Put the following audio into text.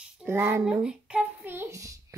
לנו. כפיש.